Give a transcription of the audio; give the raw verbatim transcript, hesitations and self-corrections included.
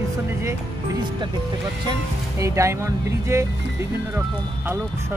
পিছনে যে ব্রিজটা দেখতে পাচ্ছেন, এই ডায়মন্ড ব্রিজে বিভিন্ন রকম আলোক।